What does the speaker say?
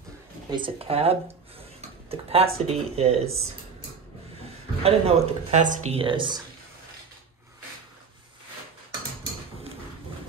Basic cab. The capacity is, I don't know what the capacity is.